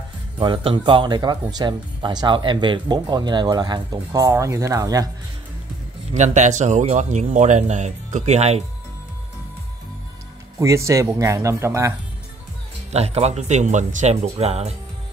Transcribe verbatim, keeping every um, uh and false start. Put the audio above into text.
Gọi là từng con để các bác cùng xem tại sao em về bốn con như này, gọi là hàng tồn kho nó như thế nào nha. Nhanh tay sở hữu cho bác những model này cực kỳ hay. quy ét xê một nghìn năm trăm A. Đây các bác, trước tiên mình xem ruột rà này.